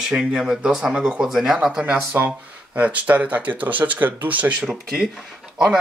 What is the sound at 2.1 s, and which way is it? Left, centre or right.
Speech, right.